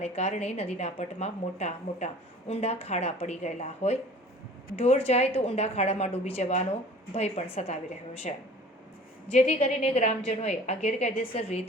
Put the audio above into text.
કારણે નદીના પટમાં મોટા મોટા ઊંડા ખાડા પડી ગયેલા હોય, ઢોર જાય તો ઊંડા ખાડામાં ડૂબી જવાનો ભય પણ સતાવી રહ્યો છે. જેથી કરીને ગ્રામજનોએ આ ગેરકાયદેસર રેત